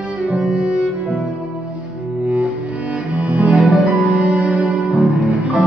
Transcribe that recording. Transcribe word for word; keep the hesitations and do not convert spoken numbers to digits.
(no speech)